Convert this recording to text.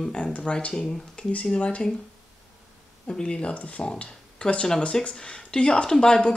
And the writing, can you see the writing? I really love the font. Question number 6. Do you often buy books?